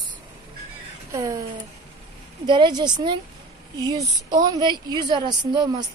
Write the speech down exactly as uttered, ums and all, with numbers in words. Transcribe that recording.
E, derecesinin yüz on ve yüz arasında olması.